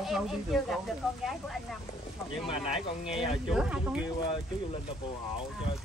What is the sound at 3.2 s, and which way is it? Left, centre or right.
Speech, centre.